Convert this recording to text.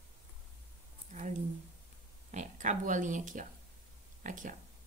A linha. Aí, acabou a linha aqui, ó. Aqui, ó.